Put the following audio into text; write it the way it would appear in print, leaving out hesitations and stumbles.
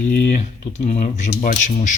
І тут ми вже бачимо, що